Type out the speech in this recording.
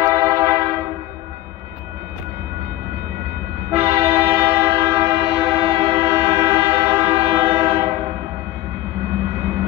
(no speech)